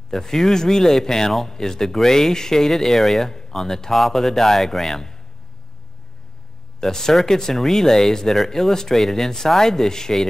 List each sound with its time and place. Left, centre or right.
0.1 s speech: centre
6.8 s speech: centre